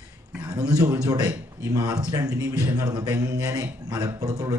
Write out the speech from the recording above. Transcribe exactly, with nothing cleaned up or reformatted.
ഞാനൊന്ന് ചോദിച്ചോട്ടെ, ഈ മാർച്ച് രണ്ടിന് ഈ വിഷയം നടന്നപ്പോൾ എങ്ങനെ മലപ്പുറത്തുള്ള